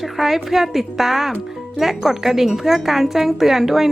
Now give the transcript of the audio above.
Subscribe เพื่อติดตาม และกดกระดิ่งเพื่อการแจ้งเตือนด้วย